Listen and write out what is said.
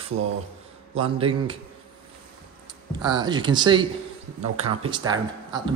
Floor landing. As you can see, no carpets down at the